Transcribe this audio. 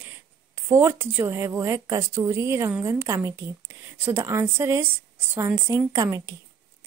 Fourth जो है वो है Kasturi Rangan committee. So the answer is Swaran Singh committee.